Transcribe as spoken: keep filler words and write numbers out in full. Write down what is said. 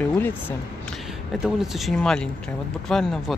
Улицы. Эта улица очень маленькая, вот буквально вот.